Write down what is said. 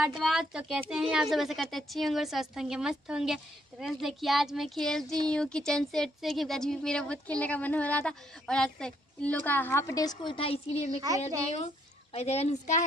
भारद्वाज। तो कैसे हैं आप सब? ऐसा करते अच्छे होंगे और स्वस्थ होंगे, मस्त होंगे। तो फ्रेंड्स देखिए, आज मैं खेल रही हूँ किचन सेट से, क्योंकि आज भी मेरा बहुत खेलने का मन हो रहा था और आज से इन लोग का half day school था, इसीलिए मैं खेल रही हूँ। और इधर अनुष्का।